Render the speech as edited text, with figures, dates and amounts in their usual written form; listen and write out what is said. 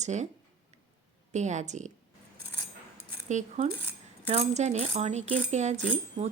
পেঁয়াজি। দেখুন, রমজানে অনেকের পেঁয়াজি।